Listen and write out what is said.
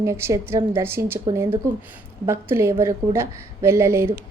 పుణ్యక్షేత్రం దర్శించుకునేందుకు భక్తులు ఎవరు కూడా వెళ్ళలేరు.